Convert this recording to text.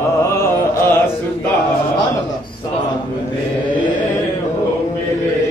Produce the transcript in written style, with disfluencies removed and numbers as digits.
आस्तां सामने हो मेरे।